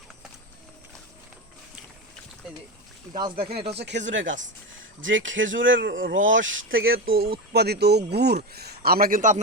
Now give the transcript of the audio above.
এই যে গাছ দেখেন, এটা হচ্ছে খেজুরের গাছ। যে খেজুরের রস থেকে তো উৎপাদিত গুড় আমরা কিন্তু।